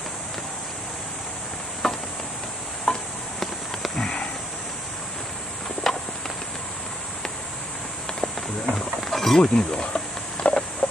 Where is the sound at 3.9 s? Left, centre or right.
Left.